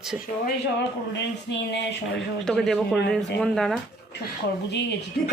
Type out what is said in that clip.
সবাই সবার cold drinks নিয়ে নেয়, সবাই সবার। তোকে দেবো কোল্ড ড্রিঙ্কস বোন, দাঁড়া। চুপ কর, বুঝেই গেছি।